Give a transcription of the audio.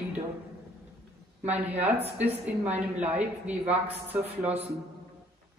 Wieder. Mein Herz ist in meinem Leib wie Wachs zerflossen.